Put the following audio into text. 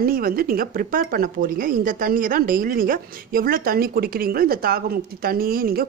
தண்ணி வந்து நீங்கள் ப்ரிப்பேர் பண்ண போகிறீங்க. இந்த தண்ணியை தான் டெய்லி நீங்கள் எவ்வளோ தண்ணி குடிக்கிறீங்களோ இந்த தாகமுக்தி தண்ணியே நீங்கள்.